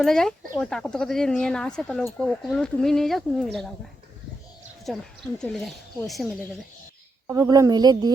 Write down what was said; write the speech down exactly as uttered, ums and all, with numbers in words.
চলে যাই, ও তাকতে করতে যদি নিয়ে না আসে তাহলে ওকে ওকে বলবো তুমি নিয়ে যাও, তুমি মেলে দাও। চলো আমি চলে যাই, ও এসে মেলে দেবে। কাপড়গুলো মেলে দিয়ে।